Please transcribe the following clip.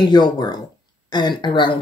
In your world and around.